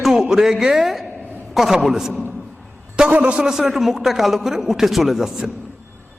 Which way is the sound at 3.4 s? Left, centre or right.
Centre.